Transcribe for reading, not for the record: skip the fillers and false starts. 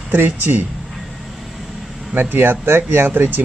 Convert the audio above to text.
3G. MediaTek yang 3G.